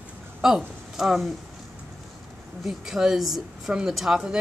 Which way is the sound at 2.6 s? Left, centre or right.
Centre.